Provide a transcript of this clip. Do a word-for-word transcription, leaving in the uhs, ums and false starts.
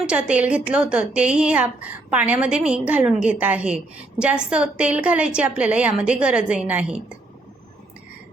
चमचा तेल घेतलं होतं, तेही ह्या पाण्यामध्ये मी घालून घेत आहे. जास्त तेल घालायची आपल्याला यामध्ये गरजही नाही.